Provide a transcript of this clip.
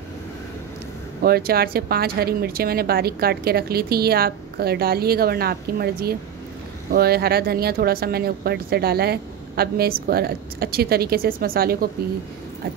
और 4 से 5 हरी मिर्चें मैंने बारीक काट के रख ली थी, ये आप डालिएगा वरना आपकी मर्ज़ी है। और हरा धनिया थोड़ा सा मैंने ऊपर से डाला है। अब मैं इसको अच्छी तरीके से इस मसाले को।